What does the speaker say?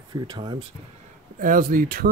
A few times. As the